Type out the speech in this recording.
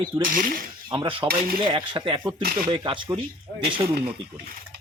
তুলে ধরি। আমরা সবাই মিলে একসাথে একত্রিত হয়ে কাজ করি, দেশের উন্নতি করি।